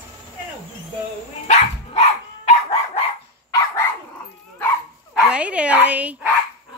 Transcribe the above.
Hello, good boy. Wait, Ellie.